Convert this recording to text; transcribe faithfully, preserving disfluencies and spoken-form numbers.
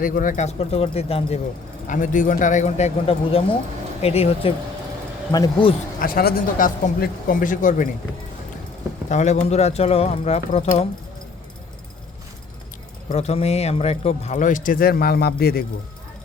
কারিগরের কাজ করতে করতে দাম দেবো। আমি দুই ঘন্টা, আড়াই ঘন্টা, এক ঘন্টা বুঝামু, এটাই হচ্ছে মানে বুঝ। আর সারাদিন তো কাজ কমপ্লিট কম বেশি করবে নি। তাহলে বন্ধুরা চলো আমরা প্রথম প্রথমেই আমরা একটু ভালো স্টেজের মাল মাপ দিয়ে দেখব।